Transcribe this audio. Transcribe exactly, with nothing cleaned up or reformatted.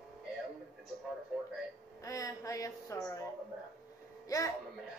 And it's a part of Fortnite. Eh, I guess it's alright. It's on the map. Yeah. It's on the map.